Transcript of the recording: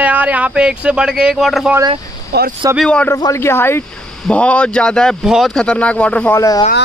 यार यहाँ पे एक से बढ़ के एक वाटरफॉल है और सभी वाटरफॉल की हाइट बहुत ज़्यादा है, बहुत खतरनाक वाटरफॉल है यार।